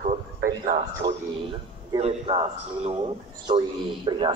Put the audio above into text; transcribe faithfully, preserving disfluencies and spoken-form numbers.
pätnásť hodín devätnásť minút stojí pri.